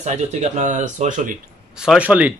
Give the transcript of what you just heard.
Size হচ্ছে কি আপনার 600 লিটার। 600 লিটার।